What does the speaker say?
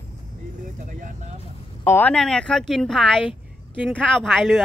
มีเรือจักรยานน้ำอ่ะ อ๋อ นั่นไงเขากินพาย กินข้าวพายเรือ